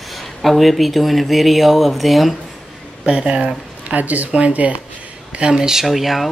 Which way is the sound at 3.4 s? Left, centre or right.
Right.